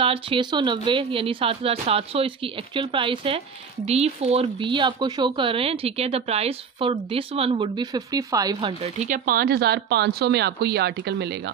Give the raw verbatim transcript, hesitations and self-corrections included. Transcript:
छः सौ नब्बे यानी सात हज़ार सात सौ इसकी एक्चुअल प्राइस है। D four B आपको शो कर रहे हैं, ठीक है। The price for this one would be fifty five hundred, ठीक है, पाँच हज़ार पाँच सौ में आपको ये आर्टिकल मिलेगा।